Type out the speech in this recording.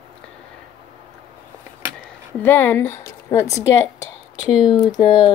Then, let's get to the